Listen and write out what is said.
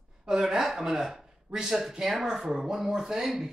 Other than that, I'm gonna reset the camera for one more thing.